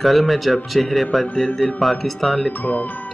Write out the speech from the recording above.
कल मैं जब चेहरे पर दिल दिल पाकिस्तान लिखवाऊँ।